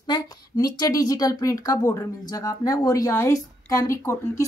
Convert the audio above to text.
पे नीचे digital print का बॉर्डर मिल जाएगा आपने। और यह है कैमरिक कॉटन की।